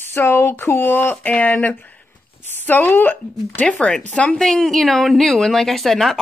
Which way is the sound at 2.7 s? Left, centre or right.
Left.